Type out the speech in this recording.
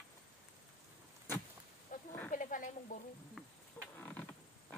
Otu pele fana imong boru.